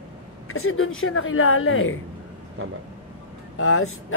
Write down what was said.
Kasi doon siya nakilala eh. Tama.